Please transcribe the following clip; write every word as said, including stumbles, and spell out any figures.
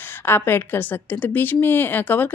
आप ऐड कर सकते हैं। तो बीच में कवर।